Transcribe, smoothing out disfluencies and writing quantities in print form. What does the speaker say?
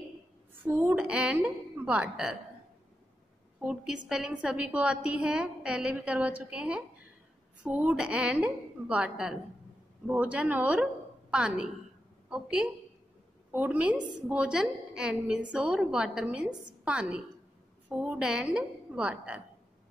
Food and water. Food की spelling सभी को आती है, पहले भी करवा चुके हैं। Food and water, भोजन और पानी। Okay, food means भोजन, एंड मीन्स और, वाटर मीन्स पानी। Food and water.